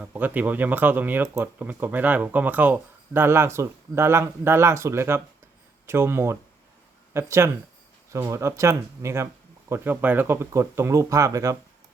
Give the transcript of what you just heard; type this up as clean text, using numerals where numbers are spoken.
ปกติผมจะมาเข้าตรงนี้แล้วกดมันกดไม่ได้ ผมก็มาเข้าด้านล่างสุด ด้านล่างสุดเลยครับ Show Mode Option Show Mode Option นี่ครับ กดเข้าไปแล้วก็ไปกดตรงรูปภาพเลยครับ